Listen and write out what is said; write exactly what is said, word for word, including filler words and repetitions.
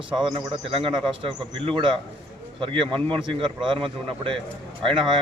సాధన కూడా తెలంగాణ రాష్ట్ర ఒక బిల్లు కూడా స్వర్గీయ మన్మోహన్ సింగ్ గారు ప్రధానమంత్రి ఉన్నప్పుడే ఆయన.